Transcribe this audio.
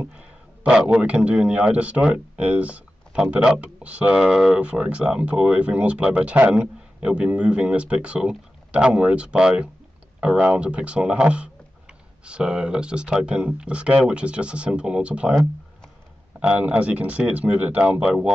But what we can do in the iDistort is pump it up. So for example, if we multiply by 10, it'll be moving this pixel downwards by around a pixel and a half. So let's just type in the scale, which is just a simple multiplier. And as you can see, it's moved it down by